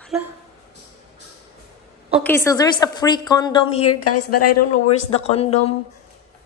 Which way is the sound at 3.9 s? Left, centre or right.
Left.